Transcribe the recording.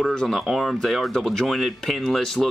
On the arms. They are double jointed, pinless look.